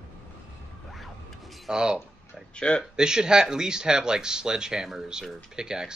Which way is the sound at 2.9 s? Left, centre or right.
Centre.